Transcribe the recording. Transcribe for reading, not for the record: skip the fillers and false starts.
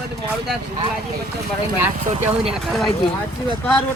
મોડું થાય, ભૂખ લાગી મને તો બરોબર. નાસ્તો ત્યાં હું ન્યા કરવા ગઈ. સાચી વાત.